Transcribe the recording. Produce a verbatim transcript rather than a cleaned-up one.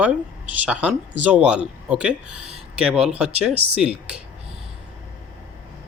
হয় শাহান জওয়াল। ওকে, কেবল হচ্ছে সিল্ক।